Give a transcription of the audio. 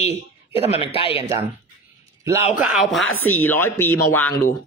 เอ๊ะทำไมมันใกล้กันจัง เราก็เอาพระ400 ปีมาวางดู